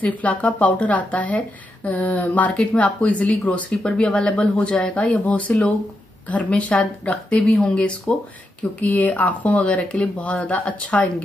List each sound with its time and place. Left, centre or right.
0.0 s speech: left